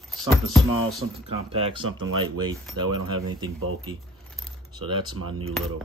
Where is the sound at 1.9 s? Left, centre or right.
Right.